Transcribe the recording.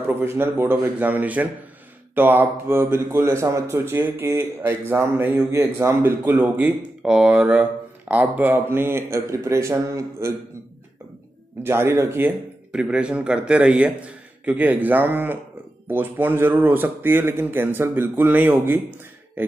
Professional board of examination. तो आप बिल्कुल ऐसा मत सोचिए कि एग्ज़ाम नहीं होगी, एग्ज़ाम बिल्कुल होगी। और आप अपनी प्रिपरेशन जारी रखिए, प्रिपरेशन करते रहिए, क्योंकि एग्ज़ाम पोस्टपोन ज़रूर हो सकती है लेकिन कैंसिल बिल्कुल नहीं होगी।